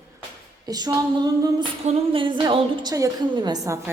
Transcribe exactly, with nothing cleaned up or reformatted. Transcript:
E, şu an bulunduğumuz konum denize oldukça yakın bir mesafe.